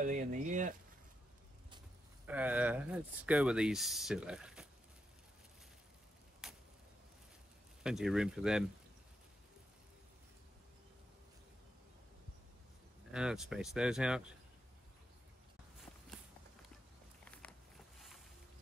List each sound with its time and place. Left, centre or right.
0.0 s speech: right
2.2 s speech: centre
6.4 s a sound: centre
7.8 s speech: centre
13.1 s speech: centre
17.2 s a sound: centre